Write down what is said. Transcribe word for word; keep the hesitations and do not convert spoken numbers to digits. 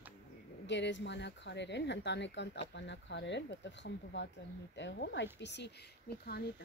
գերեզմանաքարեր են, ընտանեկան տապանաքարեր են, որտեղ խմբված են մի տեղում, այդպիսի մի քանի։